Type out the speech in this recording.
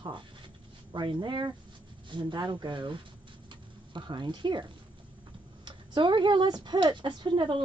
Pop right in there, and then that'll go behind here. So over here, let's put another